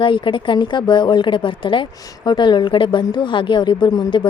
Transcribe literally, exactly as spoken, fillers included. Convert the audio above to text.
ಈ ಕಡೆ ಕನಿಕಾ ಬ ಒಳಗಡೆ ಬರ್ತಾಳೆ. ಹೋಟೆಲ್ ಒಳಗಡೆ ಬಂದು ಹಾಗೆ ಅವರಿಬ್ಬರು ಮುಂದೆ.